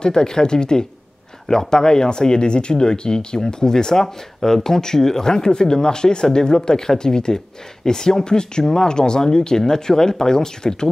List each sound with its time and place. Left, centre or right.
0.0 s speech: left